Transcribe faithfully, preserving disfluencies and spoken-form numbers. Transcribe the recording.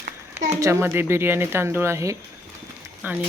त्याच्यामध्ये बिर्याणी तांदूळ आहे आणि.